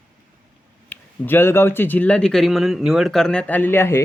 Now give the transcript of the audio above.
जळगावचे जिल्हाधिकारी म्हणून निवड करण्यात आलेली आहे.